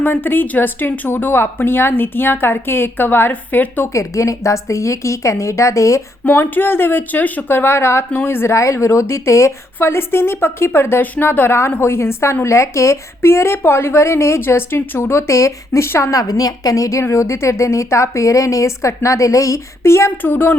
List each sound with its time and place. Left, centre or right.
0.0 s a woman's voice: left
3.9 s a woman's voice: left
6.2 s a woman's voice: left
16.1 s a woman's voice: left
20.2 s speech: left